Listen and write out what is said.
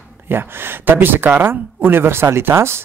Ya, tapi sekarang universalitas.